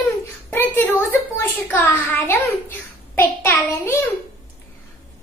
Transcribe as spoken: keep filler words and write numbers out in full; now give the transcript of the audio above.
ప్రతిరోజు పోషకాహారం పెట్టాలని.